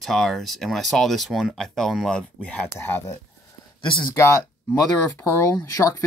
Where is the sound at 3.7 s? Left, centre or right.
Left.